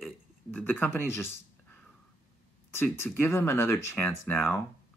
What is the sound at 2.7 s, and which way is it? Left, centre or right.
Speech, left.